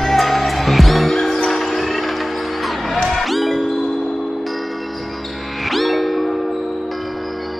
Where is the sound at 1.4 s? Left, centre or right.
Centre.